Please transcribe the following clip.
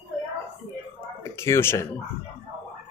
Execution.